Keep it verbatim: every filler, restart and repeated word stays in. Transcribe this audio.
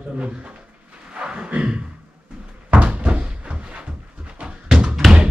Damit.